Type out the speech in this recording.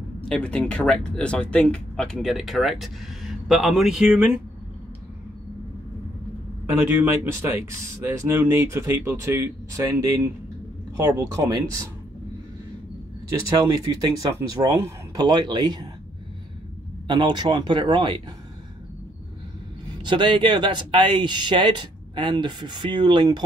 everything correct as I think I can get it correct. But I'm only human, and I do make mistakes. There's no need for people to send in horrible comments. Just tell me if you think something's wrong, politely, and I'll try and put it right. So there you go, that's a shed and the fueling point.